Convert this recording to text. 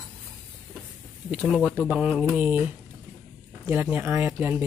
Itu cuma buat lubang ini, jalannya air, jalan.